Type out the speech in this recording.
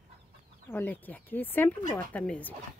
Olha aqui, aqui sempre bota mesmo.